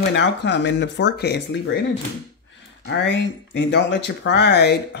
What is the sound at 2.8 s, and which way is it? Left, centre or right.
Speech, left.